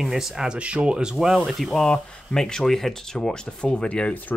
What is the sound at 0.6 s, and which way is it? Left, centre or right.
Speech, right.